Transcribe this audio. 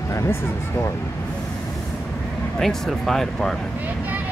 Now this is a story. Thanks to the fire department.